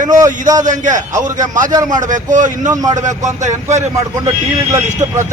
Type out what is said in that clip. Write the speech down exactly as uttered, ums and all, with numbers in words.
ಏನೋ ಇದಾದಂಗೆ ಅವ್ರಿಗೆ ಮಾಜರ್ ಮಾಡಬೇಕು, ಇನ್ನೊಂದು ಮಾಡಬೇಕು ಅಂತ ಎನ್ಕ್ವೈರಿ ಮಾಡಿಕೊಂಡು ಟಿವಿಗಳಲ್ಲಿ ಇಷ್ಟು ಪ್ರಚಾರ.